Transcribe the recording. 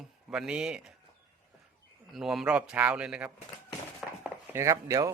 วันนี้ นวมรอบเช้าเลยนะครับ นี่ครับ เดี๋ยว